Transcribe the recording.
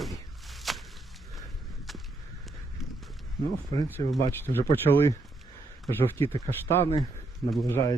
Ну, в принципі, ви бачите, вже почали жовтіти каштани, наближається.